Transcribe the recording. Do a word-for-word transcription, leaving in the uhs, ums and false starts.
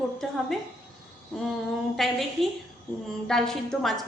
করতে হবে। তাই দেখি ডাল সিদ্ধ মাছ।